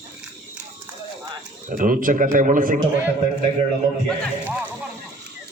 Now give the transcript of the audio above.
ರೋಚಕತೆ ಉಳಿಸಿಕೊಂಡ ತಂಡಗಳ ಮಧ್ಯೆ.